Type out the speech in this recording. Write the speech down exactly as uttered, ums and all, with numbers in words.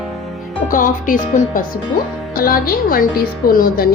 ఒక half tea spoon పసుపు, అలాగే one tea spoon ధనియా.